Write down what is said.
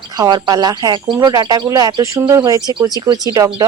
খাওয়ার পালা। হ্যাঁ, কুমড়ো ডাঁটাগুলো এত সুন্দর হয়েছে, কচি কচি ডগ ডগ।